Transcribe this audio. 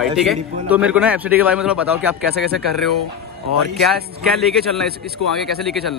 ठीक है, तो मेरे को ना FCD के बारे में थोड़ा बताओ कि आप कैसे कैसे कर रहे हो और क्या क्या लेके चलना है इसको आगे कैसे लेके चलना।